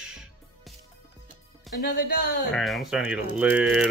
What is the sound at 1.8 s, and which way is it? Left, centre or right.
Speech, left.